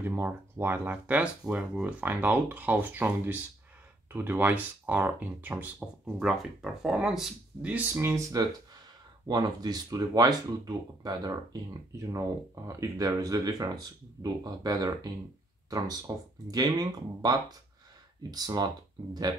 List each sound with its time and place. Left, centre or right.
0.0 s speech: right; by 7.7 s centre
7.9 s speech: right
9.3 s speech: right
12.1 s speech: right
16.1 s speech: right